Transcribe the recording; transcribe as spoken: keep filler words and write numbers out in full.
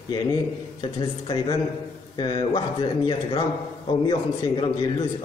يعني تتهز تقريبا واحد مية غرام أو مية وخمسين غرام ديال اللوز.